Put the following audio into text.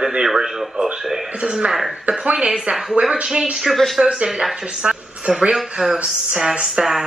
Did the original post say? It doesn't matter. The point is that whoever changed Cooper's post did it after the real post says that.